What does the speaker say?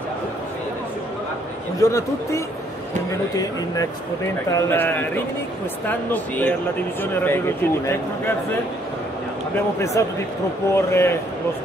Buongiorno a tutti, benvenuti in Expo Dental Rimini. Quest'anno per la divisione radiologia di Tecnogaz abbiamo pensato di proporre lo